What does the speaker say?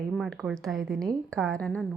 ಮಾಡ್ಕೊಳ್ತಾ ಇದ್ದೀನಿ. ಖಾರನ.